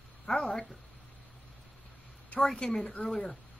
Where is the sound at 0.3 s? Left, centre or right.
Centre.